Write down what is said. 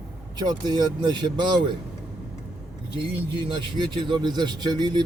Cioty jedne się bały. Gdzie indziej na świecie to by zestrzelili.